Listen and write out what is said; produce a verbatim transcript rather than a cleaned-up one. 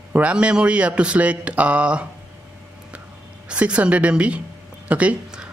RAM memory, you have to select uh, six hundred M B. Okay.